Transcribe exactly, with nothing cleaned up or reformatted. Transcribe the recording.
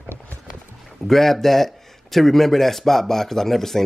Grab that to remember that spot by, because I've never seen